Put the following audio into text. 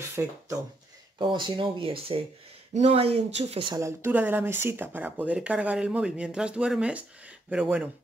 Perfecto, como si no hubiese. No hay enchufes a la altura de la mesita para poder cargar el móvil mientras duermes, pero bueno.